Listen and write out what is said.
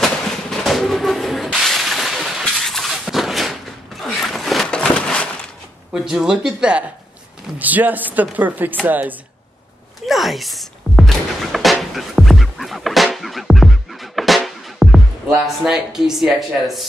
Would you look at that? Just the perfect size. Nice! Last night, Casey actually had a